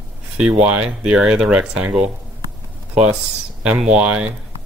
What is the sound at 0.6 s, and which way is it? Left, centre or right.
Speech, centre.